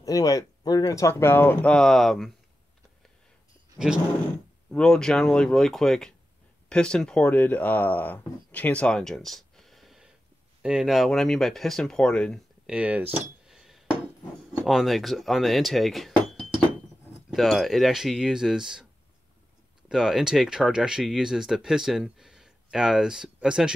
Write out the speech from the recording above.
Anyway, we're going to talk about just real generally, really quick, piston ported chainsaw engines. And what I mean by piston ported is on the intake, the intake charge actually uses the piston as essentially.